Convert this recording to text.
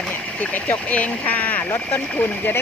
เนี่ยติดกระจกเองค่ะ ลดต้นทุนจะได้